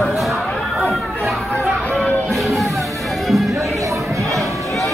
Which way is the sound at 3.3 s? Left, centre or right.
Centre.